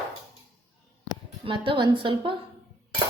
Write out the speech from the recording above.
ಮತ್ತು ಒಂದು ಸ್ವಲ್ಪ.